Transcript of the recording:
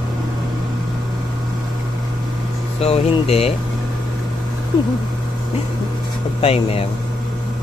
So, hindi. Pag timer.